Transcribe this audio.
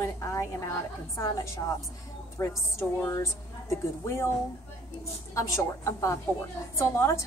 When I am out at consignment shops, thrift stores, the Goodwill, I'm short. I'm 5'4". So a lot of